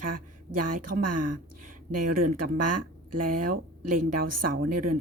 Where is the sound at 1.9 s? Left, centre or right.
Right.